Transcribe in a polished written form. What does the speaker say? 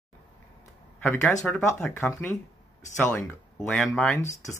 Have you guys heard about that company selling landmines to